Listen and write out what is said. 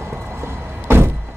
(no speech)